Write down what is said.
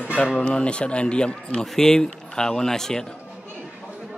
Ferlo noon ne saɗa ndiyam no feewi haa wona seeɗa.